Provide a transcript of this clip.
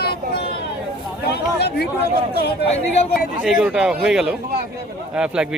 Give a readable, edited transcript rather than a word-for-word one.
এই গরুটা হয়ে গেল ফ্ল্যাগ।